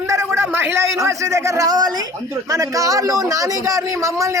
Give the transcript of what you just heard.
అందరూ కూడా మహిళా యూనివర్సిటీ దగ్గర రావాలి. మన కార్లు నాని గారిని మమ్మల్ని.